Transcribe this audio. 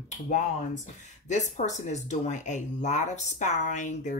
Wands. This person is doing a lot of spying. They're